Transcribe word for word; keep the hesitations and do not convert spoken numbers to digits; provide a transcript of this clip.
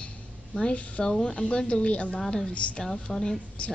My phone, I'm gonna delete a lot of stuff on it. So.